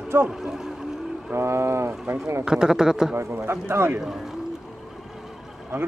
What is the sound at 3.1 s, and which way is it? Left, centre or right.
Speech, right.